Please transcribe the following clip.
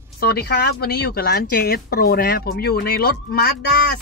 สวัสดีครับ วันนี้อยู่กับร้าน JS Pro นะฮะผมอยู่ในรถ Mazda.